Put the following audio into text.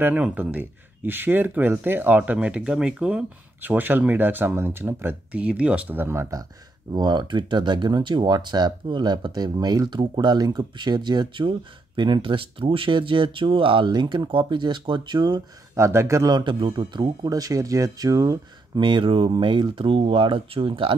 అని ఉంటుంది. ఈ షేర్కి వెళ్తే ఆటోమేటిక్గా మీకు సోషల్ మీడియాకి సంబంధించిన ప్రతిదీ వస్తుంది అనమాట. ట్విట్టర్ దగ్గర నుంచి వాట్సాప్, లేకపోతే మెయిల్ త్రూ కూడా లింక్ షేర్ చేయొచ్చు, Pinterest through share చేయొచ్చు, ఆ లింక్ని కాపీ చేసుకోవచ్చు, ఆ దగ్గరలో ఉంటే బ్లూటూత్ త్రూ కూడా షేర్ చేయొచ్చు, మీరు మెయిల్ త్రూ వాడచ్చు. ఇంకా.